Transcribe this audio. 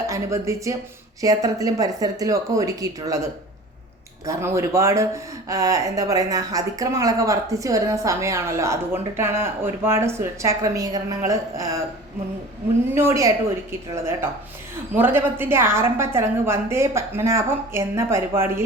അനുബന്ധിച്ച് ക്ഷേത്രത്തിലും പരിസരത്തിലും ഒക്കെ ഒരുക്കിയിട്ടുള്ളത്. കാരണം ഒരുപാട് എന്താ പറയുന്ന അതിക്രമങ്ങളൊക്കെ വർദ്ധിച്ചു വരുന്ന സമയമാണല്ലോ. അതുകൊണ്ടിട്ടാണ് ഒരുപാട് സുരക്ഷാ ക്രമീകരണങ്ങൾ മുന്നോടിയായിട്ട് ഒരുക്കിയിട്ടുള്ളത് കേട്ടോ. മുറജപത്തിന്റെ ആരംഭ ചടങ്ങ് വന്ദേ പത്മനാഭം എന്ന പരിപാടിയിൽ.